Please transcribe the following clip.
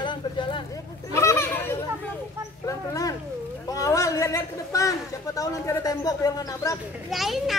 Berjalan. Pelan-pelan. Pengawal lihat-lihat ke depan. Siapa tahu nanti ada tembok biar nggak nabrak.